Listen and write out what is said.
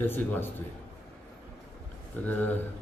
ऐतिहासिक वास्तू आहे. तर.